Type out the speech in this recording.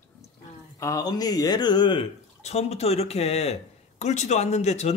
아, 엄니 얘를 처음부터 이렇게 끓지도 않는데.